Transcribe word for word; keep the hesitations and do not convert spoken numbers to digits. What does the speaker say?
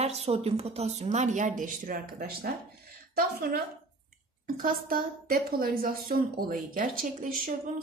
Sodyum, potasyumlar yer değiştiriyor arkadaşlar. Daha sonra kasta depolarizasyon olayı gerçekleşiyor. Bunun